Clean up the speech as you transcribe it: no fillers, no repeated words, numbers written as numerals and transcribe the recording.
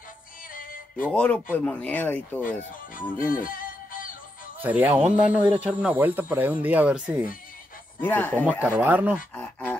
Y oro, pues moneda y todo eso, ¿me entiendes? Sería onda, ¿no? Ir a echar una vuelta por ahí un día a ver si Mira, podemos escarbar, ¿no?